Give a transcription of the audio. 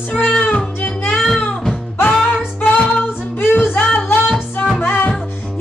Surrounded now, bars, brawls, and booze I love somehow.